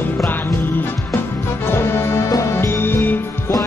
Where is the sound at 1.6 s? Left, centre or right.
Left.